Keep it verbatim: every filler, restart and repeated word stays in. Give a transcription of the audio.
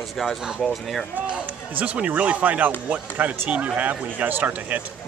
Those guys when the ball's in the air. Is this when you really find out what kind of team you have, when you guys start to hit?